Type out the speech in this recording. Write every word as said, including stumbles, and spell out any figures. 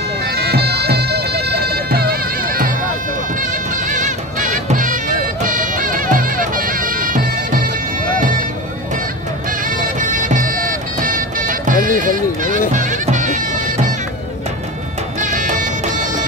خليه خليه.